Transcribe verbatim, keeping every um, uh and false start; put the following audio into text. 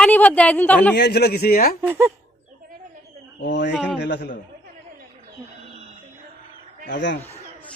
পানি ভর দেয় একদিন তখন। নিয়ে ছিল কিসে? ও, এখানে ঢেলা ছিল। আচ্ছা।